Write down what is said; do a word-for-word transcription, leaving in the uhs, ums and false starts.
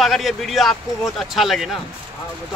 अगर ये वीडियो आपको बहुत अच्छा लगे ना। तो।